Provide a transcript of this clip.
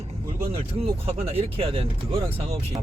물건을 등록하거나 이렇게 해야 되는데 그거랑 상관없이.